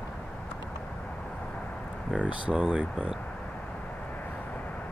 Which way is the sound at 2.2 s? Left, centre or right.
Centre.